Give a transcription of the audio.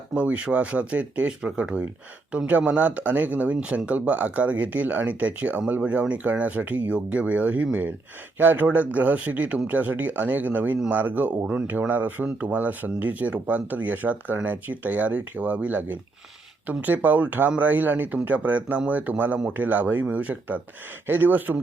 आत्मविश्वासाचे तेज प्रकट होईल. तुमच्या मनात अनेक नवीन संकल्प आकार घेतील आणि त्याची अंमलबजावणी करण्यासाठी योग्य वेळही मिळेल. ह्या आठवड्यात ग्रहस्थिती तुमच्यासाठी अनेक नवीन मार्ग उघडून ठेवणार असून तुम्हाला संधीचे रूपांतर यशात करण्याची तयारी ठेवावी लागेल. तुमचे पाऊल ठाम राहील आणि तुमच्या प्रयत्नामुळे तुम्हाला मोठे लाभही मिळू शकतात. हे दिवस.